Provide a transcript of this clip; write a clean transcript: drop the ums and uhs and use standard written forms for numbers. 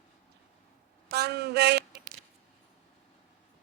பங்கை.